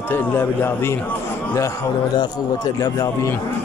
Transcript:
إلا بالله العظيم، لا حول ولا قوة إلا بالله العظيم.